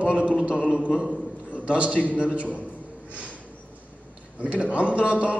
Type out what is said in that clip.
పాలకులు తాలూకు దాష్టీకంగానే చూడాలి. అందుకని ఆంధ్ర.